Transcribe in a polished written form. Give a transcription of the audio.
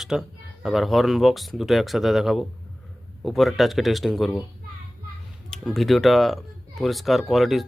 আবার horn box দুটো একসাথে দেখাবো। উপরেরটা আজকে টেস্টিং করব। ভিডিওটা পরিষ্কার কোয়ালিটি।